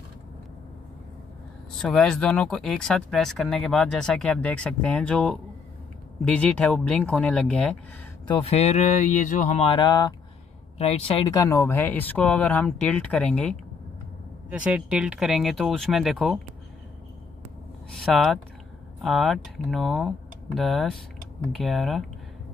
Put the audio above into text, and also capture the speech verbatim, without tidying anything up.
So guys, दोनों को एक साथ प्रेस करने के बाद जैसा कि आप देख सकते हैं जो डिजिट है वो ब्लिंक होने लग गया है। तो फिर ये जो हमारा राइट साइड का नॉब है इसको अगर हम टिल्ट करेंगे, जैसे टिल्ट करेंगे तो उसमें देखो सात आठ नौ दस ग्यारह।